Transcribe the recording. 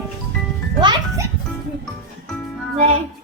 What?